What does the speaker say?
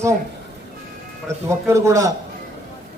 ప్రతి ఒక్కరు కూడా.